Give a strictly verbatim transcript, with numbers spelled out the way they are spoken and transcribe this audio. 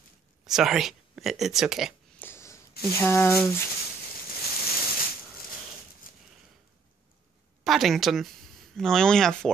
Sorry, it's okay. We have Paddington. No, I only have four.